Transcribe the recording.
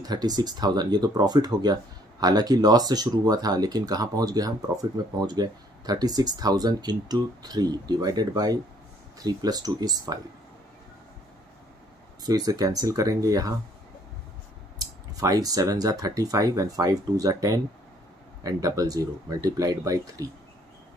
36,000, ये तो प्रॉफिट हो गया, हालांकि लॉस से शुरू हुआ था लेकिन कहाँ पहुंच गए हम, प्रॉफिट में पहुंच गए। 36,000 into 3 divided by 3 plus 2 is 5। So इसे कैंसिल करेंगे यहाँ, 5 7 ज़ा 35 and 5 2 ज़ा 10 and 00 multiplied by 3।